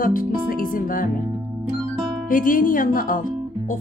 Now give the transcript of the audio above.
Tutmasına izin verme. Hediyeni yanına al. O